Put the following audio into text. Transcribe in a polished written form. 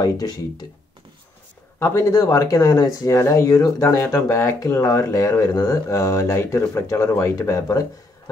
White sheet. അപ്പോൾ ഇനി ഇത് വർക്ക് ചെയ്യുന്നത് എങ്ങനെയാണെന്ന് വെച്ച് കഴിഞ്ഞാൽ ഈ ഒരു ഇതാണ് ഏറ്റവും ബാക്കിലുള്ള ഒരു ലെയർ വരുന്നത്, ലൈറ്റ് റിഫ്ലക്റ്റ് ഉള്ള ഒരു വൈറ്റ് പേപ്പർ.